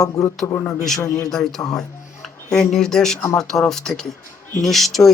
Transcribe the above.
গুরুত্বপূর্ণ বিষয় নির্ধারিত হয়। এই নির্দেশ আমার তরফ থেকে। নিশ্চয়ই।